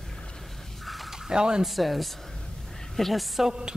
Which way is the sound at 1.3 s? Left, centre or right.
Centre.